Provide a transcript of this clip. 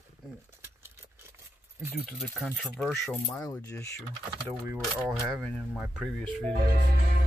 Due to the controversial mileage issue that we were all having in my previous videos.